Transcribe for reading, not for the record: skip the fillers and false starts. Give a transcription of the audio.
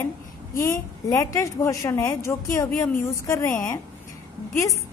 ये latest version है जो कि अभी हम यूज कर रहे हैं। दिस।